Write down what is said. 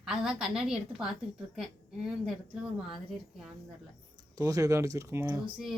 அதுதான் கண்ணாடி எடுத்து பார்த்துக்கிட்டு இருக்கேன். இந்த இடத்துல ஒரு மாதிரி இருக்கு, ஏன்னு தெரியல. தூசி எதுவும் அடிச்சிருக்குமா? தூசி.